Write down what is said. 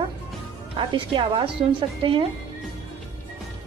आप इसकी आवाज़ सुन सकते हैं।